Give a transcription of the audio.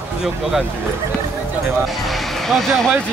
有感觉，可以吗？用剑挥击。